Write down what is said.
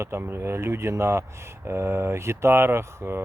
Там люди на гитарах.